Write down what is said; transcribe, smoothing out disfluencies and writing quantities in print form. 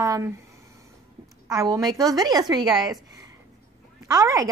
I will make those videos for you guys. All right,